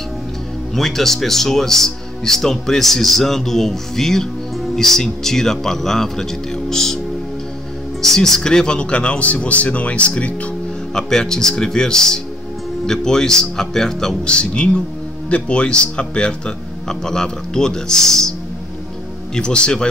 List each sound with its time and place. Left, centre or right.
0.7 s speech: centre
8.0 s speech: centre; by 10.5 s left
11.0 s speech: centre
14.2 s speech: centre
19.3 s speech: centre